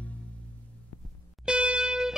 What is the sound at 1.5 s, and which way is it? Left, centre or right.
Music, right.